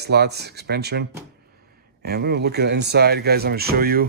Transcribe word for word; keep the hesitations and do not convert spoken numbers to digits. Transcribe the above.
Slots expansion. And I'm gonna look at the inside, guys. I'm gonna show you.